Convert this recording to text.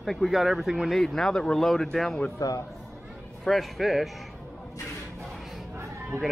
I think we got everything we need. Now that we're loaded down with fresh fish, we're going to